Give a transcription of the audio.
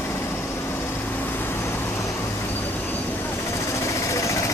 (no speech)